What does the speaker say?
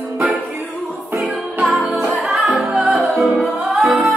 Make you feel my love.